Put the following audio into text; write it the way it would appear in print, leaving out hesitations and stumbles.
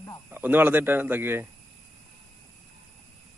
ഒന്ന് വെള്ളത്തിട്ടാ ഇതാക്കിയേ.